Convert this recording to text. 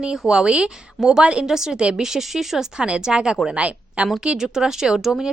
Huawei mobile ইন্ডাস্ট্রিতে বিশ্বের শীর্ষস্থানে জায়গা করে নেয়, এমনকি যুক্তরাষ্ট্রেও ডোমিনেট।